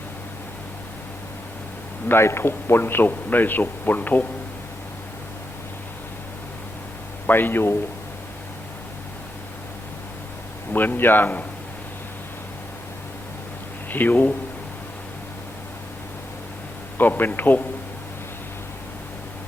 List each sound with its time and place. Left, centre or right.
2.0 s a man's voice: left
7.3 s a man's voice: left
10.7 s a man's voice: left
13.9 s a man's voice: left
17.0 s a man's voice: left